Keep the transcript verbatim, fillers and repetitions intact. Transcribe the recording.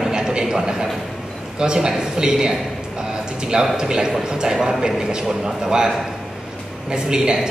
หน่วยงานตัวเองก่อนนะครับ ก็เชียงใหม่ไนท์ซาฟารีเนี่ยเอ่อจริง ๆ แล้วจะมีหลายคนเข้าใจว่าเป็นเอกชนเนาะแต่ว่า ไนท์ซาฟารีเนี่ย